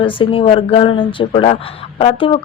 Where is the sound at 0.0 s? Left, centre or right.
Centre.